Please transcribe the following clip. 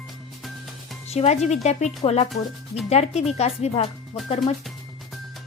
शिवाजी विद्यापीठ कोल्हापूर, विद्यार्थी विकास विभाग व कर्म.